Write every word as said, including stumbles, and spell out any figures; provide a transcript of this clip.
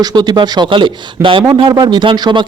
বৃহস্পতিবার সকালে ডায়মন্ড হারবার বিধানসভা।